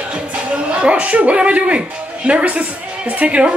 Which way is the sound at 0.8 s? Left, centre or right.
Right.